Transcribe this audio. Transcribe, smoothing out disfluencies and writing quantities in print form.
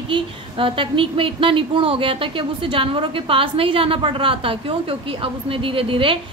की तकनीक में इतना निपुण हो गया था कि अब उसे जानवरों के पास नहीं जाना पड़ रहा था। क्यों? क्योंकि अब उसने धीरे धीरे